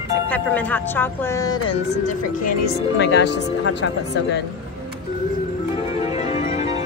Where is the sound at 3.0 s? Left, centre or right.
Left.